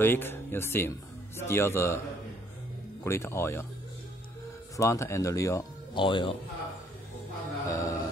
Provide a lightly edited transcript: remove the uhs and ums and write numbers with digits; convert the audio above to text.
Brake is same, still the great oil. Front and rear oil.